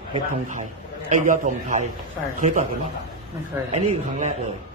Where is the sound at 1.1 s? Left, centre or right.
Right.